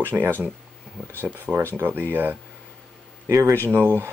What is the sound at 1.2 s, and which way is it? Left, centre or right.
Speech, right.